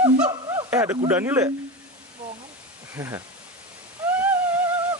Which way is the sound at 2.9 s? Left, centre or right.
Centre.